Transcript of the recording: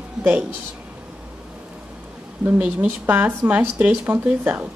10. No mesmo espaço, mais 3 pontos altos.